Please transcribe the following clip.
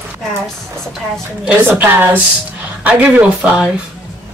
Pass. It's a pass for me. It's a pass. I give you a 5.